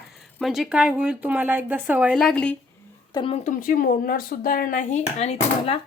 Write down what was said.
म्हणजे काय होईल, तुम्हाला एकदा सवय लागली तर मग तुमची मोडणारसुद्धा नाही आणि तुम्हाला.